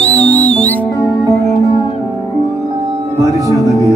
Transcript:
बारिश याद आ गई।